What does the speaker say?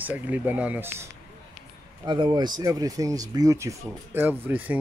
Ugly bananas. Otherwise, everything is beautiful. Everything.